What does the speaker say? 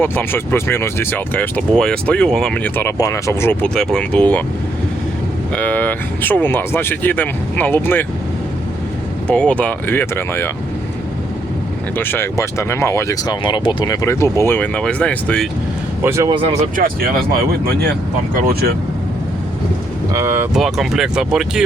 От там щось плюс-мінус десятка. Я ж то буває стою, вона мені тарабане, щоб в жопу теплим дуло. Що у нас? Значить, їдемо на Лубни. Погода вітряна. Доща, як бачите, нема. Вадик сказав, на роботу не прийду, бо ливень на весь день стоїть. Ось я везем запчасті, я не знаю, видно, ні. Там, короче, два комплекта бортів.